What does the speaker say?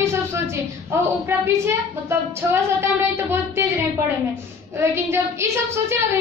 सब सोची और ओकरा पीछे मतलब छवा सत्ता में रही तो बहुत तेज रही पढ़े में, लेकिन जब ये सब सोचे लगे।